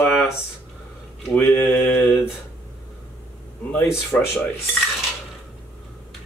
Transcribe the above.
Glass with nice fresh ice.